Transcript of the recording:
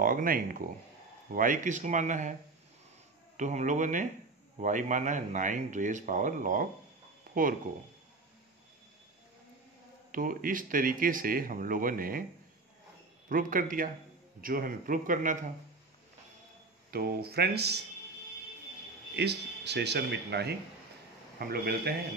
Log 9 को। Y किसको माना है, तो हम लोगों ने y माना है 9 raise power log 4 को। तो इस तरीके से हम लोगों ने प्रूव कर दिया जो हमें प्रूव करना था। तो फ्रेंड्स, इस सेशन में इतना ही, हम लोग मिलते हैं।